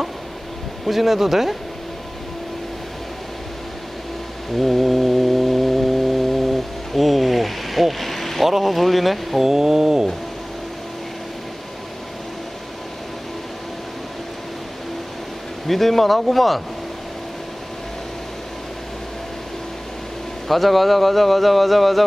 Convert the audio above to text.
후진해도 돼? 오, 오, 오, 알아서 돌리네. 오. 믿을만 하구만. 가자, 가자, 가자, 가자, 가자, 가자.